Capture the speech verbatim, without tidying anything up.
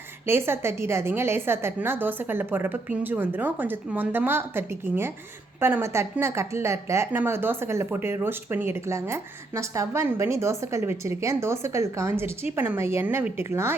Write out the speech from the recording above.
லேசாக தட்டிடாதீங்க. லேசாக தட்டினா தோசைக்கல்லில் போடுறப்ப பிஞ்சு வந்துடும். கொஞ்சம் மொந்தமாக தட்டிக்கிங்க. இப்போ நம்ம தட்டின கட்லெட்டை நம்ம தோசைக்கல்லில் போட்டு ரோஸ்ட் பண்ணி எடுக்கலாங்க. நான் ஸ்டவ் ஆன் பண்ணி தோசைக்கல் வச்சுருக்கேன். தோசைக்கல் காஞ்சிருச்சு. இப்போ நம்ம எண்ணெய் விட்டுக்கலாம்.